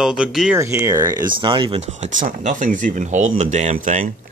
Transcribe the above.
So the gear here is not even, it's not, nothing's even holding the damn thing.